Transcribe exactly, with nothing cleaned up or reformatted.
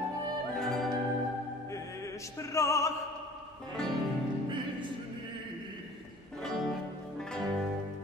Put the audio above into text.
Er sprach, Bin's nicht.